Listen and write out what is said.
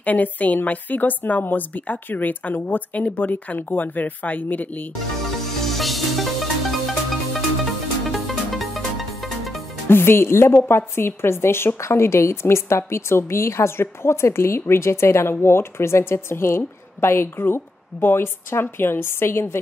Anything, my figures now must be accurate and what anybody can go and verify immediately. The Labour Party presidential candidate, Mr. Peter Obi, has reportedly rejected an award presented to him by a group, Boys Champions, saying the